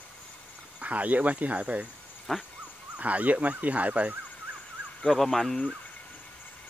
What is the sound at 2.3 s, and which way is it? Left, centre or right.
Dog, centre.